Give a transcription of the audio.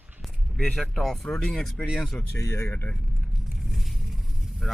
বেশ একটা off-roading experience হচ্ছে এই জায়গাটায়।